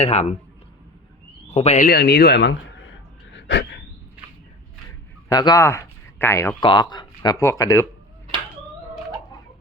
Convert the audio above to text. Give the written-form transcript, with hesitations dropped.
ทำ คงเป็นไอ้เรื่องนี้ด้วยมั้ง แล้วก็ไก่เขาก๊อกกับพวกกระดึบ